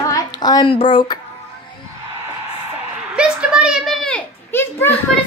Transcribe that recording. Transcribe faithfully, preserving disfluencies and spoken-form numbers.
I'm broke. Mister Money admitted it. He's broke, but